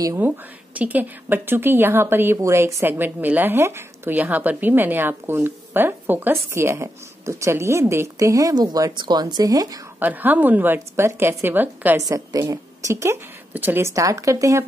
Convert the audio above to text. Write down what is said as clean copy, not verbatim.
हूँ, ठीक है। बट चूंकि यहाँ पर ये पूरा एक सेगमेंट मिला है तो यहाँ पर भी मैंने आपको उन पर फोकस किया है। तो चलिए देखते हैं वो वर्ड्स कौन से हैं और हम उन वर्ड्स पर कैसे वर्क कर सकते हैं, ठीक है। तो चलिए स्टार्ट करते हैं।